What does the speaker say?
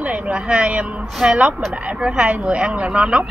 Này là hai lóc mà đã rồi hai người ăn là no nóc.